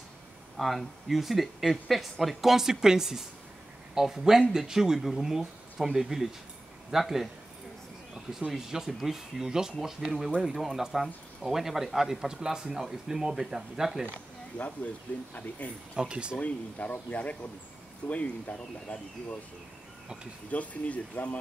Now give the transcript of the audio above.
And you see the effects or the consequences of when the tree will be removed from the village. Is that clear? Okay, so it's just a brief, you just watch very well where you don't understand, or whenever they add a particular scene, I'll explain more better. Is that clear? You have to explain at the end. Okay, sir. So when you interrupt, we are recording. So when you interrupt like that, you give us. Okay. You just finish the drama.